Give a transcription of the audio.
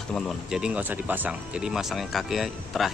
teman-teman. Jadi nggak usah dipasang. Jadi masangnya kaki terakhir.